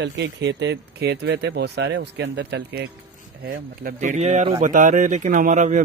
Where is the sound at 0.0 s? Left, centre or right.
Right.